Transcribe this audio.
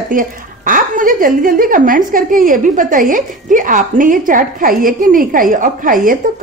है। आप मुझे जल्दी जल्दी कमेंट्स करके ये भी बताइए कि आपने ये चाट खाई है कि नहीं खाई है, और खाई है तो।